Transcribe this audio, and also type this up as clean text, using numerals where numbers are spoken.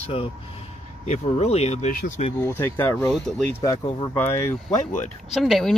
So if we're really ambitious, maybe we'll take that road that leads back over by Whitewood. Someday we